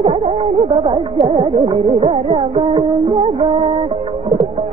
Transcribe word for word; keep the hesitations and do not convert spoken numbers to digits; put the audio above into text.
ని ప గ రి రి ర ర వ వ.